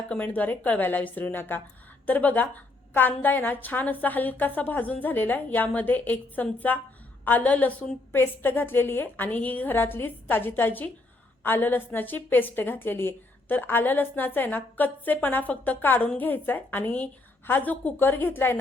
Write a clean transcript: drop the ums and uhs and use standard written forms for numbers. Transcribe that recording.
कमेंटद्वारे कळवायला विसरू नका. तर बघा, कांदा आहे ना छान असा हलकासा भाजून झालेला आहे. यामध्ये एक चमचा आलं लसूण पेस्ट घातलेली आहे आणि ही घरातलीच ताजी ताजी आलं लसणाची पेस्ट घातलेली आहे. तर आलं लसणाचा आहे ना कच्चेपणा फक्त काढून घ्यायचा आहे आणि हा जो कुकर घेतला आहे.